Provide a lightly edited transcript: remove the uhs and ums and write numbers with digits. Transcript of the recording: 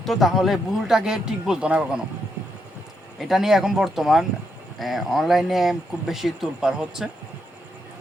তাহলে ভুলটাকে ঠিক বলতো না কখনো। এটা নিয়ে এখন বর্তমান অনলাইনে খুব বেশি তোলপাড় হচ্ছে।